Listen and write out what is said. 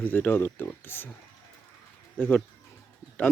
এটাও ধরতে পারতেছে। দেখো।